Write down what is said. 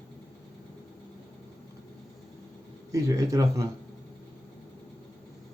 İyice etrafına.